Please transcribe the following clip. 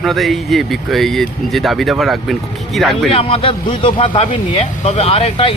আপনাদের এই যে দাবি দাবা রাখবেন, কি কি রাখবেন? আমাদের দুই দফা দাবি নিয়ে, তবে আরেকটা।